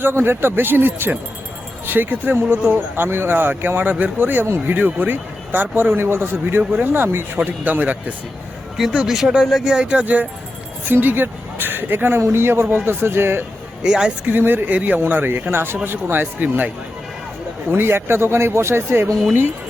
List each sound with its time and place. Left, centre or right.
0.0 s speech: right
9.0 s a woman's voice: centre; by 13.4 s right
13.8 s speech: centre
14.3 s speech: right